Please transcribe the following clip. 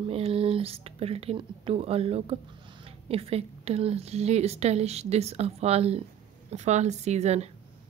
Minimalist pattern to a look effectively stylish this fall season.